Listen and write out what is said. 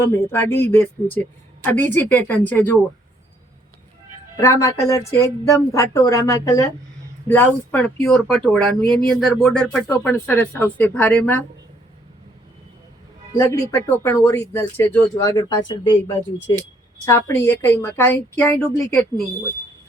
ગમે તો આ ડીલ બેસતું છે. આ બીજી પેટર્ન છે, જુઓ, રામા કલર છે, એકદમ ઘાટો રામા કલર. બ્લાઉઝ પણ પ્યોર પટોળાનું, એની અંદર બોર્ડર પટ્ટો પણ સરસ આવશે ભારેમાં. લગડી પટ્ટો પણ ઓરિજિનલ છે, જોજો, આગળ પાછળ બે બાજુ છે. છાપણી એકઈમાં કાંઈ ક્યાંય ડુપ્લિકેટ નહીં હોય.